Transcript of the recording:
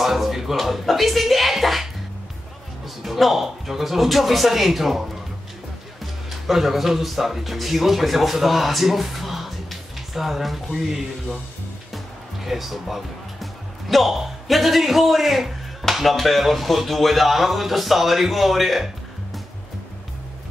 Svirgolato. L'ho visto in diretta! No! Gioca solo su già vista dentro. No, no, no. Però gioca solo su Sturridge. Sì, comunque si può fare, si può fare. Sta tranquillo. Che è sto bug? No! Mi ha dato rigore! Vabbè, porco due, dai, ma come stava rigore?